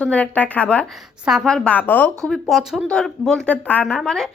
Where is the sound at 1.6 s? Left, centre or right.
Left.